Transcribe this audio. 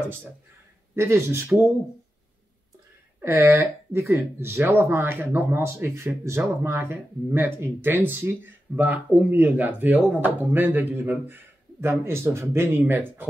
Is dat? Dit is een spoel. Die kun je zelf maken. Nogmaals, ik vind zelf maken met intentie waarom je dat wil. Want op het moment dat je dus dan is er een verbinding met God.